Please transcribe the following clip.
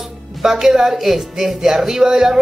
Va a quedar es desde arriba de la